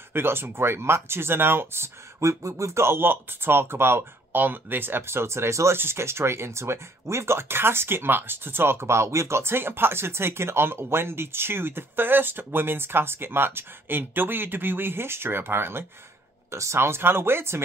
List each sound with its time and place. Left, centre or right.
0.1 s speech: right